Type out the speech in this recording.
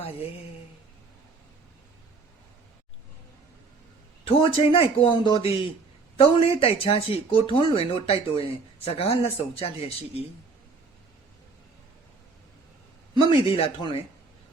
ရဲ့။ထိုအချိန်၌ကိုအောင်တော်သည်သုံးလေးတိုက်ချားရှိကိုထွန်းလွင်တို့တိုက်တွင်စကားလက်ဆုံကြလျက်ရှိ၏။မမိသေးလားထွန်းလွင်။